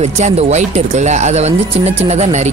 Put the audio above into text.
வச்சு அந்த ஒயிட் இருக்குல்ல, அதை வந்து சின்ன சின்னதாக நறுக்கி.